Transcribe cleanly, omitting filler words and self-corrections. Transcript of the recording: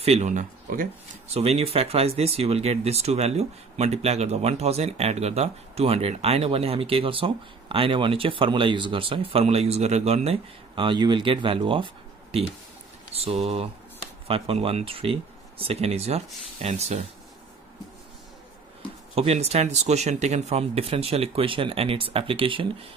Fill हुन। Okay, so when you factorize this, you will get this two value. Multiply गर्दा 1000, add गर्दा 200। आएन भने हामी के गर्छौँ? आएन भने चाहिँ फर्मुला युज गर्छौँ है। फर्मुला युज गरेर गर्ने, you will get value of t. So 5.13 second is your answer. Hope you understand this question taken from differential equation and its application.